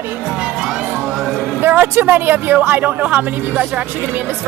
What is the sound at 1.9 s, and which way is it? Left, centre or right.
Speech, right.